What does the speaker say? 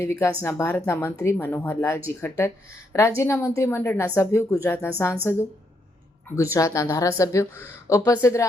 વિકાસના ભારતના મંત્રી મનોહરલાલજી ખટ્ટર, રાજ્યના મંત્રીમંડળના સભ્યો, ગુજરાતના સાંસદો, ગુજરાતના ધારાસભ્યો ઉપસ્થિત રહ્યા.